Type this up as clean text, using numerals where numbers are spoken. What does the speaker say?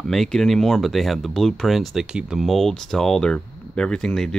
Make it anymore, but they have the blueprints. They keep the molds to all their everything they do.